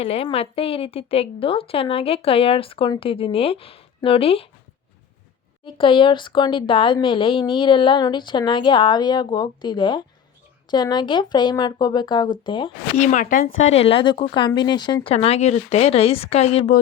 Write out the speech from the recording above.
ಮತ್ತೆ ಈ ರೀತಿ ತೆಗೆದು ಚೆನ್ನಾಗಿ ಕೈ ಆಡಿಸ್ಕೊತಿದ್ದೀನಿ ನೋಡಿ. ಕೈ ಆಡಿಸ್ಕೊಂಡಿದ್ದಾದಮೇಲೆ ಈ ನೀರೆಲ್ಲ ನೋಡಿ ಚೆನ್ನಾಗಿ ಆವಿಯಾಗಿ ಹೋಗ್ತಿದೆ. ಚೆನ್ನಾಗಿ ಫ್ರೈ ಮಾಡ್ಕೋಬೇಕಾಗುತ್ತೆ. ಈ ಮಟನ್ ಸಾರು ಎಲ್ಲದಕ್ಕೂ ಕಾಂಬಿನೇಷನ್ ಚೆನ್ನಾಗಿರುತ್ತೆ, ರೈಸ್ಗಾಗಿರ್ಬೋದು.